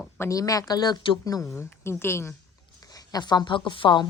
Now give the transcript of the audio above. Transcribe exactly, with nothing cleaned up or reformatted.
วันนี้แม่ก็เลิกจุ๊บหนู จริงๆ อยากฟ้องพ่อก็ฟ้อง